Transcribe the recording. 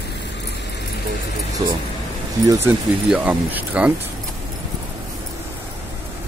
So, hier sind wir hier am Strand.